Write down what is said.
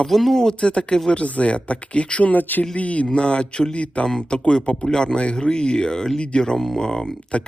Воно це таке верзе. Так якщо на чолі там такої популярної гри лідером так.